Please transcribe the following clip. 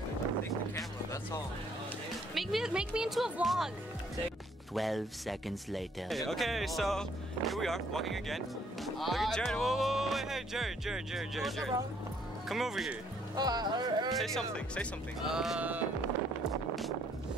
Take the camera, that's all. Make me into a vlog. 12 seconds later. Okay, so here we are, walking again. Look at Jared. Whoa, whoa, whoa, hey, Jared. Come over here. Say something, say something.